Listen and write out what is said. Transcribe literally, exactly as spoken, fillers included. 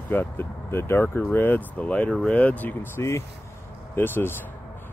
Got the, the darker reds, the lighter reds, you can see. This is